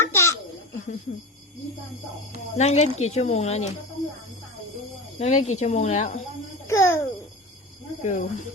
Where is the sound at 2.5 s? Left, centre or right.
Left.